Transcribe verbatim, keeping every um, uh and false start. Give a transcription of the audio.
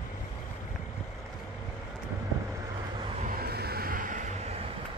(no speech)